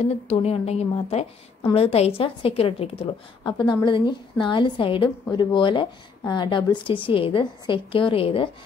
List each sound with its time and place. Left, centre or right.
0.0 s a woman's voice: left